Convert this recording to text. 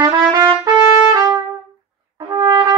(no speech)